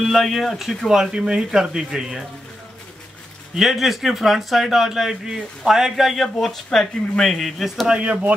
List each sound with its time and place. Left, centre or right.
0.0 s speech: centre
0.8 s speech: centre
3.5 s speech: centre
6.4 s speech: centre
7.9 s speech: right